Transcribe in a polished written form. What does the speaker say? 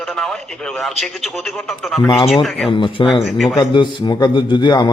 না হয় আর সে কিছু ক্ষতি করতাম না। মামুন, শোনেন, মোকাদ্দস যদিও আমার।